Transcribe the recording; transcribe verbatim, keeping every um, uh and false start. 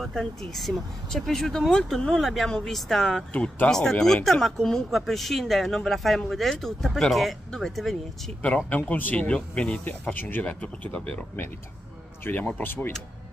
Tantissimo, ci è piaciuto molto, non l'abbiamo vista tutta, vista tutta, ma comunque a prescindere non ve la faremo vedere tutta perché però, dovete venirci. Però è un consiglio, venite a farci un giretto perché davvero merita. Ci vediamo al prossimo video.